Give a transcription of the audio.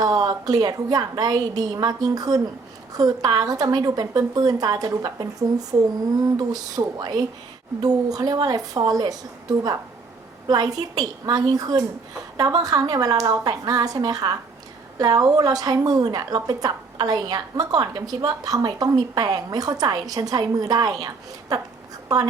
เกลี่ยทุกอย่างได้ดีมากยิ่งขึ้น คือตาก็จะไม่ดูเป็นปื้นๆ ตาจะดูแบบเป็นฟุ้งๆ ดูสวย ดูเขาเรียกว่าอะไร flawless ดูแบบ ไร้ที่ติมากยิ่งขึ้น แล้วบางครั้งเนี่ยเวลาเราแต่งหน้าใช่ไหมคะ แล้วเราใช้มือเนี่ยเราไปจับอะไรอย่างเงี้ย เมื่อก่อนกำคิดว่าทำไมต้องมีแปรงไม่เข้าใจ ฉันใช้มือได้อย่างเงี้ย แต่ตอน